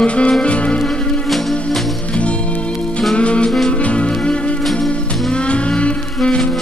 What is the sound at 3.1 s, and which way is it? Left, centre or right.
Music, left.